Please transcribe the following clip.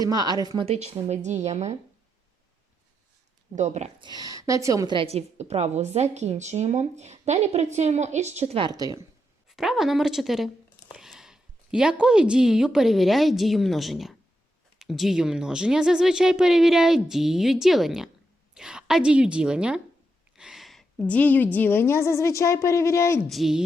Всіма арифметичними діями. Добре. На цьому третю вправу закінчуємо. Далі працюємо із четвертою. Вправа номер 4. Якою дією перевіряють дію множення? Дію множення зазвичай перевіряють дією ділення. А дію ділення? Дію ділення зазвичай перевіряють дією.